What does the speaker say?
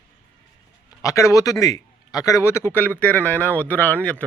అక్కడ పోతుంది, అక్కడ పోతే కుక్కలు బిక్తారా నాయన వద్దురా అని చెప్తాను.